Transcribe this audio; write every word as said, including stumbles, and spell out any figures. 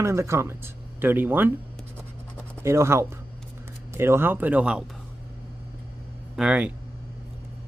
In the comments. thirty-one. It'll help. It'll help. It'll help. All right.